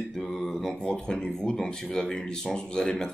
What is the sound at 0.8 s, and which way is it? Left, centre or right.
Speech, centre.